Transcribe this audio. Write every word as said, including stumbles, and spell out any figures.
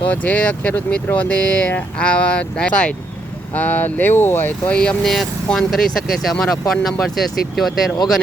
તો જે ખેડૂત મિત્રોને આ સાઈડ લેવું હોય તો એ અમને ફોન કરી શકે છે. અમારો ફોન નંબર છે સિત્યોતેર ઓગણ.